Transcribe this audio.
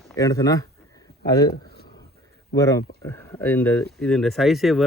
ஏன்னு சொன்னால் அது வேறு, இந்த சைஸே வேறு.